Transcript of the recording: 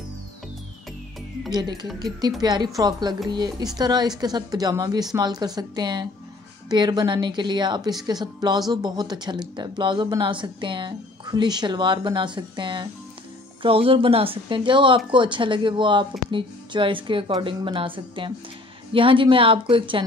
ये देखिए कितनी प्यारी फ्रॉक लग रही है। इस तरह इसके साथ पजामा भी इस्तेमाल कर सकते हैं पेयर बनाने के लिए। आप इसके साथ प्लाज़ो बहुत अच्छा लगता है, प्लाज़ो बना सकते हैं, खुली शलवार बना सकते हैं, ट्राउज़र बना सकते हैं, जो आपको अच्छा लगे वो आप अपनी चॉइस के अकॉर्डिंग बना सकते हैं। यहाँ जी मैं आपको एक चैनल।